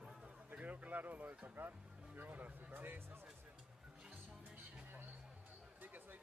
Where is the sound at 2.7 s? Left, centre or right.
Right.